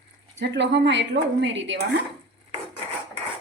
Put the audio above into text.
જેટલો હમાય એટલો ઉમેરી દેવાનો.